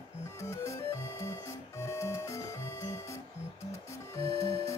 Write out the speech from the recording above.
(no speech)